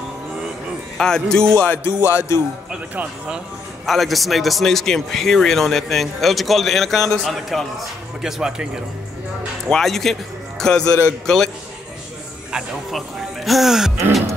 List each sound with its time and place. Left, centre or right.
0.9 s speech: centre
2.0 s music: right
2.7 s speech: centre
3.8 s a man's voice: centre
9.7 s a man's voice: centre
12.5 s speech: centre